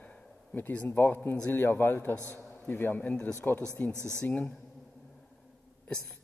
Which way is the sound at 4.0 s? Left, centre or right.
Right.